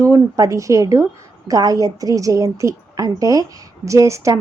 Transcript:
June 17 Gayatri జయంతి అంటే జ్యేష్ఠ.